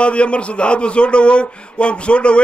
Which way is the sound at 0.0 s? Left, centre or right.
Left.